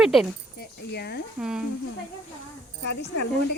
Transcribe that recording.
పెట్టాను.